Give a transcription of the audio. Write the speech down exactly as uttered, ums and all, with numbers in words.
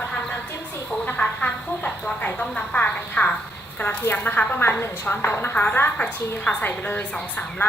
มาทำน้ำจิ้มซีฟู้ดนะคะ ทานคู่กับตัวไก่ต้มน้ำปลากันค่ะ กระเทียมนะคะ ประมาณ หนึ่ง ช้อนโต๊ะนะคะ รากผักชีค่ะใส่ไปเลย สองสาม ร